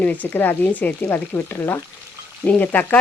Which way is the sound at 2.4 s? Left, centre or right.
Left.